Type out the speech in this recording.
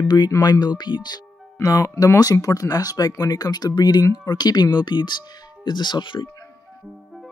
Breed my millipedes. Now, the most important aspect when it comes to breeding or keeping millipedes is the substrate.